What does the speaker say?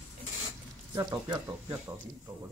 不要抖，不要抖，不要抖，你抖我。